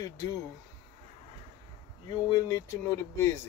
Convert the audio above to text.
To do, you will need to know the basics.